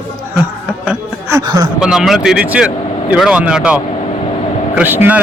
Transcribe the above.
അപ്പൊ നമ്മൾ തിരിച്ച് ഇവിടെ വന്നു കേട്ടോ, കൃഷ്ണ.